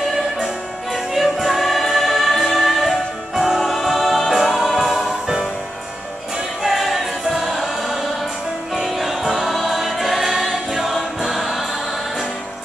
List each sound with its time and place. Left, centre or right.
0.9 s music: centre
6.6 s choir: centre
8.7 s music: centre
9.3 s choir: centre
11.1 s music: centre